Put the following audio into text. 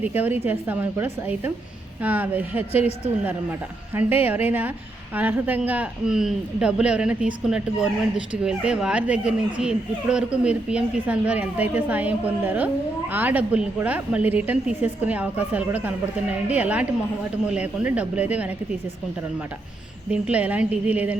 Recovery చేస్తామని కూడా సైతం హెచ్చరిస్తూ ఉన్నారనమాట. అంటే ఎవరైనా అనర్హతంగా డబ్బులు ఎవరైనా తీసుకున్నట్టు గవర్నమెంట్ దృష్టికి వెళ్తే వారి దగ్గర నుంచి ఇప్పటివరకు మీరు పిఎం కిసాన్ ద్వారా ఎంతైతే సాయం పొందారో ఆ డబ్బుల్ని కూడా మళ్ళీ రిటర్న్ తీసేసుకునే అవకాశాలు కూడా కనబడుతున్నాయండి. ఎలాంటి మొహమాటము లేకుండా డబ్బులు అయితే వెనక్కి తీసేసుకుంటారనమాట. దీంట్లో ఎలాంటి ఇది లేదండి.